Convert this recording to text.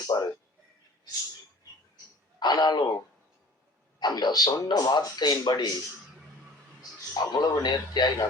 ஆனாலும் அந்த சொன்ன வார்த்தையின்படி அவ்வளவு நேர்த்தியாய்.